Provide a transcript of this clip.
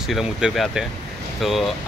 सीधा मुद्दे पे आते हैं। तो।